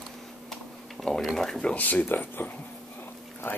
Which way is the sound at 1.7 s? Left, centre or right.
Left.